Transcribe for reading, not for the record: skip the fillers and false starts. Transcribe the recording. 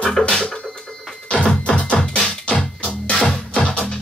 (no speech)